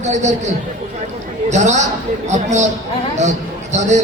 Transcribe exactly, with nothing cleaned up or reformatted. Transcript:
যারা আপনার আহ, যাদের।